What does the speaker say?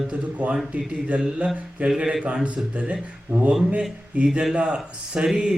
Quantity ಇದೆಲ್ಲ ಕೆಳಗಡೆ ಕಾಣಿಸುತ್ತದೆ. ಒಮ್ಮೆ ಇದೆಲ್ಲ ಸರಿ.